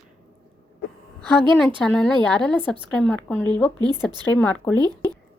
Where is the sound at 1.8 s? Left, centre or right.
Centre.